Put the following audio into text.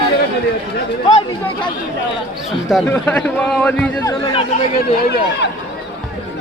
সুলতান। বাবা, নিচে চলে গেছে, দেখে।